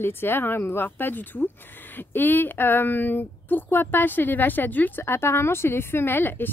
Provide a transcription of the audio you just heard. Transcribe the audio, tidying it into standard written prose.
Laitière, hein, voire pas du tout. Et pourquoi pas chez les vaches adultes? Apparemment chez les femelles et